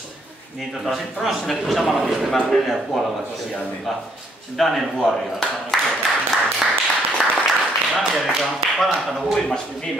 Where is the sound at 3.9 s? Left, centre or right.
Centre.